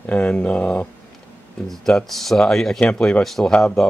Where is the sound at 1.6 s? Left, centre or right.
Centre.